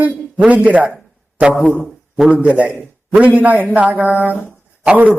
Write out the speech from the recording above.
முழுங்கிறார். தப்பு, முழுங்கல. முழுங்கினா என்ன ஆகும்? அவரு